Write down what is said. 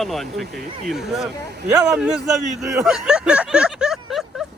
Бананчики інколи. Я вам не завидую.